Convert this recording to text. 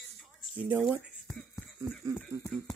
You know what?